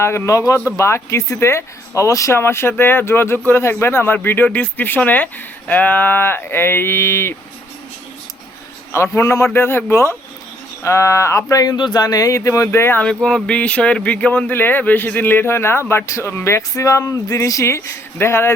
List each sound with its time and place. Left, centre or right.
0.0 s speech: left
8.9 s speech: left
11.9 s speech: left
12.6 s speech: left
13.2 s speech: centre; by 18.5 s left